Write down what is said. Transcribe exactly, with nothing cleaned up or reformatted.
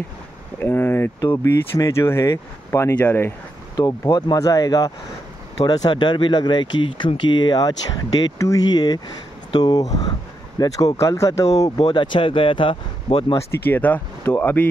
तो बीच में जो है पानी जा रहा है, तो बहुत मज़ा आएगा। थोड़ा सा डर भी लग रहा है कि क्योंकि ये आज डे टू ही है। तो let's go. कल का तो बहुत अच्छा गया था, बहुत मस्ती किया था। तो अभी।